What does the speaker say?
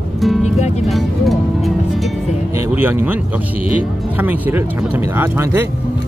비교하지 마시고 그냥 맛있게 드세요. 예, 우리 형님은 역시 삼행시를 잘 못합니다. 저한테.